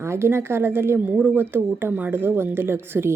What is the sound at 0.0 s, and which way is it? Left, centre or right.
Speech, right.